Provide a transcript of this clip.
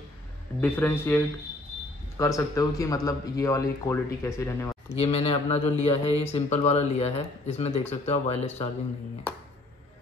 Differentiate कर सकते हो कि मतलब ये वाली क्वालिटी कैसी रहने वाली। ये मैंने अपना जो लिया है ये सिंपल वाला लिया है, इसमें देख सकते हो आप वायरलेस चार्जिंग नहीं है।